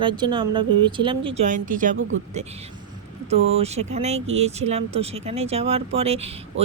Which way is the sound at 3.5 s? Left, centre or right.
Centre.